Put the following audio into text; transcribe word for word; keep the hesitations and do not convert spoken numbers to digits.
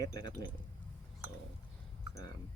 ม็ดนะครับหนึ่ง สอง สาม